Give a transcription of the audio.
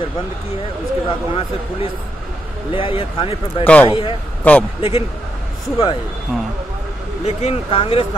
बंद की है। उसके बाद वहाँ से पुलिस ले आई है, थाने पर बैठाई है। कब? लेकिन सुबह ही। लेकिन कांग्रेस।